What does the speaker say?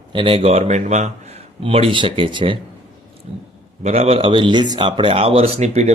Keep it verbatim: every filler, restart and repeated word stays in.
એને ગવર્મેન્ટમાં મળી શકે છે, બરાબર? હવે લિસ્ટ આપણે આ વર્ષની પી.